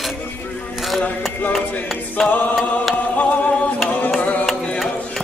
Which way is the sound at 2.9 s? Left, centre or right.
Left.